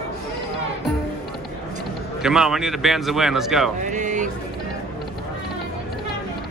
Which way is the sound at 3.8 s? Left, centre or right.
Centre.